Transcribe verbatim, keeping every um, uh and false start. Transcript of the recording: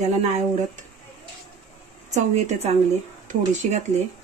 ज्याला नाही आवडत, चव येते चांगली. थोडीशी घातली.